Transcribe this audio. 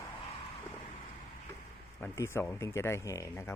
วันที่2ถึงจะได้แห่นะครับ